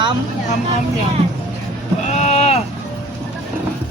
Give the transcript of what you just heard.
Am niya. Ah!